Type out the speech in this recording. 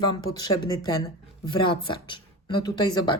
Wam potrzebny ten wracacz. No tutaj zobaczcie.